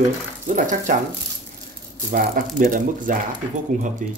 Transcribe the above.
Rất là chắc chắn và đặc biệt là mức giá thì vô cùng hợp lý.